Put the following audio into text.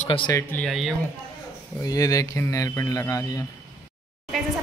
उसका सेट लिया है वो, तो ये देखिए नेल पेंट लगा रही है।